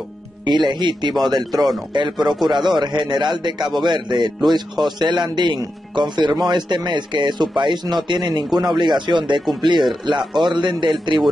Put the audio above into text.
Ilegítimo del trono. El procurador general de Cabo Verde, Luis José Landín, confirmó este mes que su país no tiene ninguna obligación de cumplir la orden del tribunal.